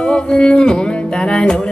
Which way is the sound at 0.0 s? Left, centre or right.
Centre.